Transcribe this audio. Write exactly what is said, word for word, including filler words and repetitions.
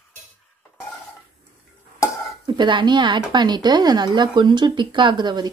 இப்போ தண்ணியை ஆட் பண்ணிவிட்டு இதை நல்லா கொஞ்சம் டிக் ஆகுற வரைக்கும்.